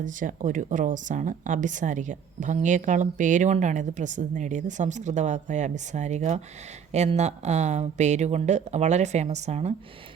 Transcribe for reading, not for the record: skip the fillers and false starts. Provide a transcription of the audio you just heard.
ഒരു റോസാണ് അഭിസാരിക. ഭംഗിയേക്കാളും പേരുകൊണ്ടാണ് ഇത് പ്രസിദ്ധി നേടിയത്. സംസ്കൃത വാക്കായ അഭിസാരിക എന്ന പേരുകൊണ്ട് വളരെ ഫേമസാണ്.